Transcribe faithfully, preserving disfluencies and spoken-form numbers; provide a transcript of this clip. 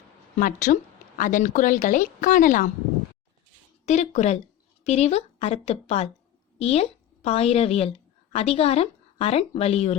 மற்றும் அதன் குறள்களை காணலாம். திருக்குறள் பிரிவு அறத்துப்பால், இயல் பாயிரவியல், அதிகாரம் அறன் வலியுறு.